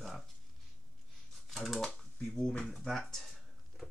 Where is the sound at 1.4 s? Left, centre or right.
Centre.